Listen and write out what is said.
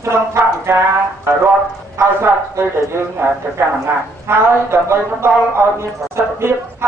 ក្នុងថវិការដ្ឋហើយស្រេចពេលដែលយើងទៅកាន់អំណាច ហើយដើម្បីផ្ដល់ឲ្យមានប្រសិទ្ធភាព។